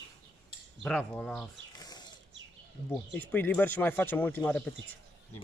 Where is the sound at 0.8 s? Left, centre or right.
Centre.